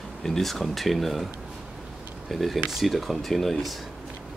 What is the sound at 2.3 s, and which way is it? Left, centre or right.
Speech, centre.